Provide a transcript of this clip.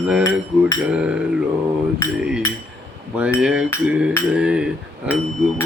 குடலோசை மயக்குதே அங்கும்.